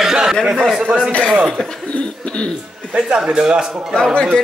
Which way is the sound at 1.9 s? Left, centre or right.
Left.